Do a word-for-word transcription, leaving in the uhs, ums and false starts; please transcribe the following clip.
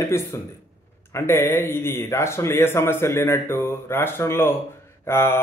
అనిపిస్తుంది. అంటే ఇది రాష్ట్రంలో ఏ సమస్యలు లేనట్టు, రాష్ట్రంలో.